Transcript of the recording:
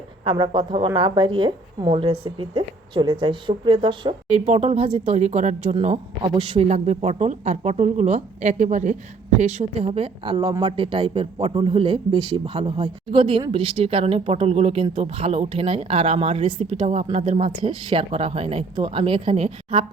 আমরা কথা না বাড়িয়ে মূল রেসিপিতে চলে যাই। সুপ্রিয় দর্শক, এই পটল ভাজি তৈরি করার জন্য অবশ্যই লাগবে পটল, আর পটলগুলো একেবারে ফ্রেশ হতে হবে, আর লম্বাটে টাইপের পটল হলে বেশি ভালো হয়। দীর্ঘদিন বৃষ্টির কারণে পটলগুলো কিন্তু ভালো ওঠে নাই, আর আমার রেসিপিটাও আপনাদের মাঝে শেয়ার করা হয় নাই। তো আমি এখানে হাফ